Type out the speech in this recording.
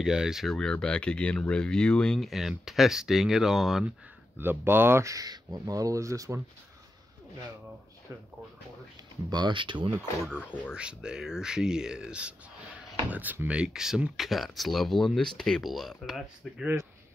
Guys, here we are back again reviewing and testing it on the Bosch. What model is this one? I don't know. It's 2¼ horse. Bosch 2¼ horse. There she is. Let's make some cuts, leveling this table up. So that's the Grizzly.